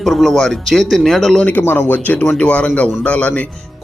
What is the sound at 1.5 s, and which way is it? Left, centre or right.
A man's voice, left.